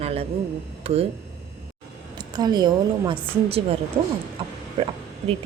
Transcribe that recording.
அளவு உப்பு. தக்காளி எவ்வளோ மசிஞ்சு வருதோ அப்படி.